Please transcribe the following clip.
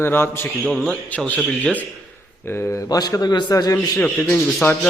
Rahat bir şekilde onunla çalışabileceğiz. Başka da göstereceğim bir şey yok. Dediğim gibi sahipler